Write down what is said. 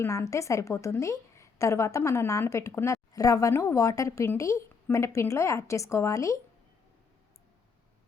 నానితే సరిపోతుంది. తర్వాత మనం నానబెట్టుకున్న రవ్వను వాటర్ పిండి మినపిండిలో యాడ్ చేసుకోవాలి.